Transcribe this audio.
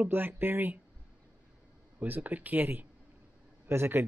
Blackberry. Who's a good kitty? Who's a good